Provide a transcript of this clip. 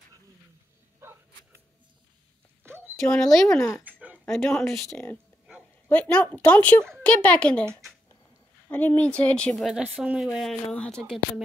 Do you want to leave or not? I don't understand. Wait, no, don't you get back in there. I didn't mean to hit you, but that's the only way I know how to get them.